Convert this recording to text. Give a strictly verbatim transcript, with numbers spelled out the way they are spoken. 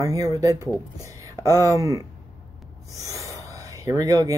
I'm here with Deadpool. Um, here we go again.